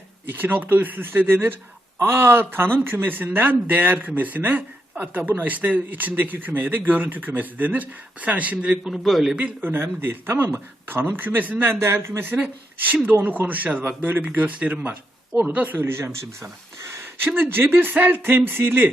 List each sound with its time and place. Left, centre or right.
0.3 s speech: right; by 8.9 s centre
8.9 s a man's voice: centre
9.6 s speech: right
11.7 s a man's voice: right
17.2 s speech: right